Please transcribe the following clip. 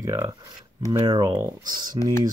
Marill, Sneasel.